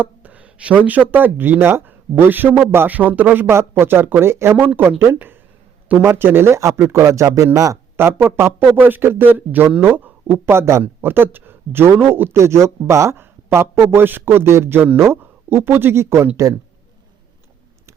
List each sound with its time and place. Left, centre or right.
0.0 s speech: centre; by 7.8 s right
7.9 s speech: right